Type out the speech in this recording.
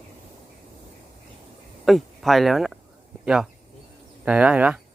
เอ้ยไผ่แล้วนะ เดี๋ยว ไหนนะเห็นปะ